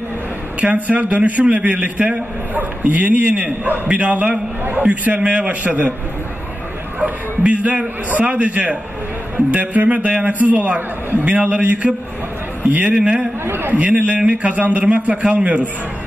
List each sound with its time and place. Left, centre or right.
0.6 s a man's voice: right
7.0 s a man's voice: right
13.5 s a man's voice: right
13.7 s a man's voice: right